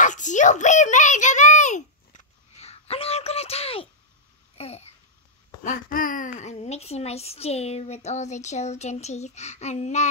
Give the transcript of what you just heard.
You be mean to me! Oh no, I'm gonna die. I'm mixing my stew with all the children's teeth, and now.